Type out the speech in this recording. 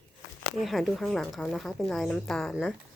นี่ค่ะดูข้างหลังเขานะคะ เป็นลายน้ำตาลนะ